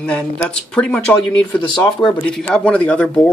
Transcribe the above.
And then that's pretty much all you need for the software, but if you have one of the other boards,